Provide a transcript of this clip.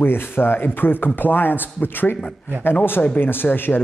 with improved compliance with treatment, and also been associated